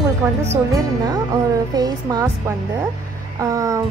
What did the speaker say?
உங்களுக்கு வந்து சொல்லியிருந்தேன் ஒரு ஃபேஸ் மாஸ்க் வந்து.